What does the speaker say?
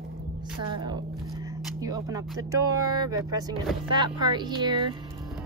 So you open up the door by pressing the fat part here.